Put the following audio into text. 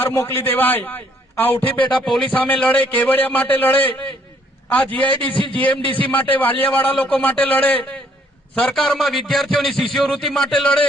મોકલી દેવાય. આ ઉઠી બેઠા પોલીસ સામે લડે, કેવડિયા માટે લડે, આ જીઆઈડીસી જીએમડીસી માટે વાલિયાવાળા લોકો માટે લડે, સરકારમાં વિદ્યાર્થીઓની શિષ્યવૃત્તિ માટે લડે.